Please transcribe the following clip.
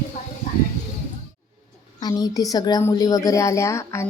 आणि इथे सगळ्या मुली वगैरे आल्या आणि.